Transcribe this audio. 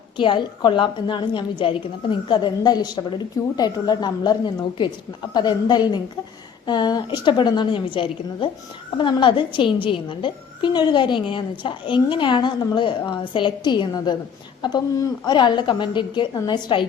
ആക്കിയാൽ കൊള്ളാം എന്നാണ് ഞാൻ വിചാരിക്കുന്നത്. അപ്പോൾ നിങ്ങൾക്ക് അത് എന്തായാലും ഇഷ്ടപ്പെടും. ഒരു ക്യൂട്ടായിട്ടുള്ള ടംബ്ലർ ഞാൻ നോക്കി വെച്ചിട്ടുണ്ട്. അപ്പോൾ അതെന്തായാലും നിങ്ങൾക്ക് ഇഷ്ടപ്പെടുമെന്നാണ് ഞാൻ വിചാരിക്കുന്നത്. അപ്പോൾ നമ്മളത് ചേഞ്ച് ചെയ്യുന്നുണ്ട്. പിന്നെ ഒരു കാര്യം എങ്ങനെയാണെന്ന് വെച്ചാൽ എങ്ങനെയാണ് നമ്മൾ സെലക്ട് ചെയ്യുന്നതെന്ന്. അപ്പം ഒരാളുടെ കമൻറ്റ് എനിക്ക് നന്നായി സ്ട്രൈക്ക്